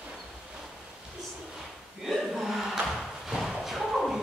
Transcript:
Istu. Hyvä. Joo.